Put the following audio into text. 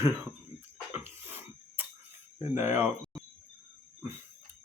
เป็นไงครับ